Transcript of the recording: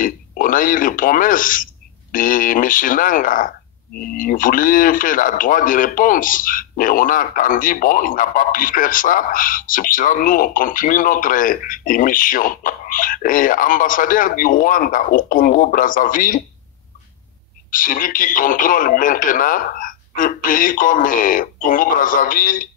On a eu les promesses de M. Nanga. Il voulait faire la droit de réponse, mais on a attendu, bon, il n'a pas pu faire ça. C'est pour cela que nous, on continue notre émission. Et ambassadeur du Rwanda au Congo-Brazzaville, c'est lui qui contrôle maintenant le pays comme Congo-Brazzaville.